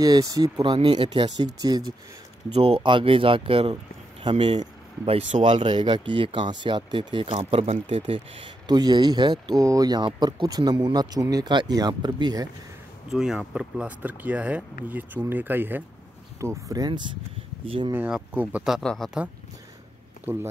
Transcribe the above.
ये ऐसी पुरानी ऐतिहासिक चीज़ जो आगे जाकर हमें भाई सवाल रहेगा कि ये कहाँ से आते थे, कहाँ पर बनते थे, तो यही है। तो यहाँ पर कुछ नमूना चूने का यहाँ पर भी है, जो यहाँ पर प्लास्टर किया है ये चूने का ही है। तो फ्रेंड्स ये मैं आपको बता रहा था। तो।